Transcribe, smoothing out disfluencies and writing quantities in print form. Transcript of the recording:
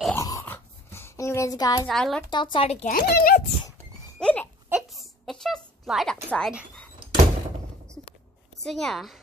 Anyways, guys, I looked outside again, and it's just light outside. So yeah.